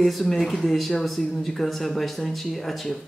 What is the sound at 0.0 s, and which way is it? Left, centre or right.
Speech, centre.